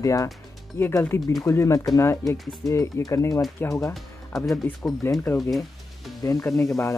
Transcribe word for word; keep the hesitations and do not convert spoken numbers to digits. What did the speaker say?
दिया। ये गलती बिल्कुल भी मत करना। ये इससे ये करने के बाद क्या होगा, अब जब इसको ब्लेंड करोगे तो ब्लेंड करने के बाद।